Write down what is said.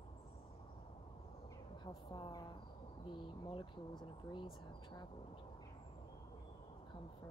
Or how far the molecules in a breeze have travelled, come from.